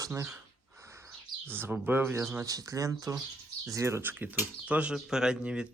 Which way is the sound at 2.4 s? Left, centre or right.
Right.